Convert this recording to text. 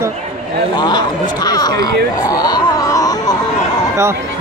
Ja.